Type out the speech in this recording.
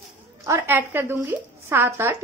और ऐड कर दूंगी 7-8।